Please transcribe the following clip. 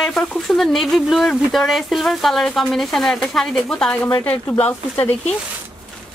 এরপর খুব সুন্দর নেভি ব্লু এর ভিতরে সিলভার কালারের কম্বিনেশনের একটা শাড়ি দেখবো। তার আগে আমরা এটা একটু ব্লাউজ পিসটা দেখি।